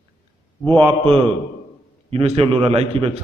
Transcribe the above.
वो आप university of Loralai की वेबसाइट।